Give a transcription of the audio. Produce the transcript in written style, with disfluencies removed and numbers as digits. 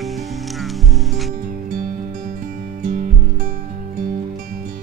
(no speech)